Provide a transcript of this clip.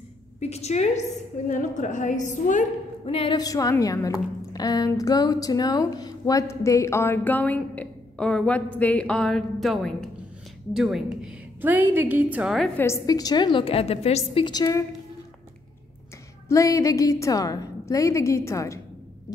Pictures. بدنا نقرأ هاي الصور ونعرف شو عم يعملوا and go to know what they are going or what they are doing. Play the guitar. First picture, look at the first picture. Play the guitar. Play the guitar.